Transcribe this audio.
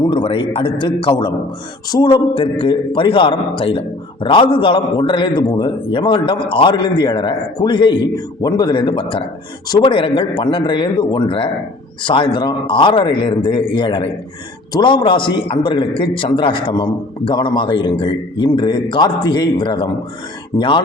3 வரை. அடுத்து கௌளம். சூலம் தெற்கு, பரிகாரம் தைலம். ராகு காலம் 1:30 3, யமகண்டம் 6லேருந்து 7:30, குளிகை 9லேருந்து 10:30. சுப நேரங்கள் 12:30லேருந்து 1:30, சாயந்தரம் 6:30லேருந்து 7:30. துலாம் ராசி அன்பர்களுக்கு சந்திராஷ்டமம், கவனமாக இருங்கள். இன்று கார்த்திகை விரதம். ஞான.